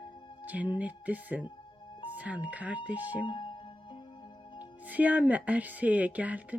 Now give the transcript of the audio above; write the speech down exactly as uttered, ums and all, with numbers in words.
Cennettesin sen kardeşim. Siyami erseye geldim.